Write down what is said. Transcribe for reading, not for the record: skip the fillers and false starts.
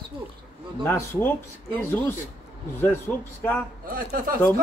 Na Słupsk i ze Słupska to.